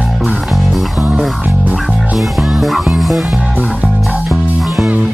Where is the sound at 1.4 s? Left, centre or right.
Right.